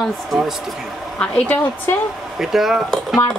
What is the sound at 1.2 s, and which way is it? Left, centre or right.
Speech, left.